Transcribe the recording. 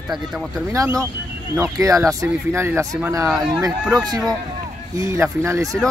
Esta que estamos terminando, nos queda la semifinal en la semana, el mes próximo, y la final es el otro.